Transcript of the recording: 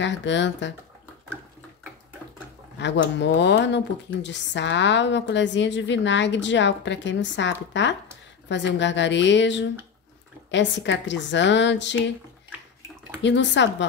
Garganta. Água morna, um pouquinho de sal e uma colherzinha de vinagre de álcool, pra quem não sabe, tá? Fazer um gargarejo, é cicatrizante. E no sabão.